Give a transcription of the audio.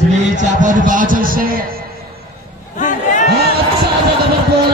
बीच यहाँ पर पाछल से अच्छा जगह पर बॉल।